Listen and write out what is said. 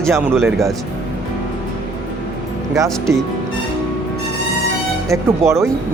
জামরুলের গাছ। গাছটি একটু বড়ই।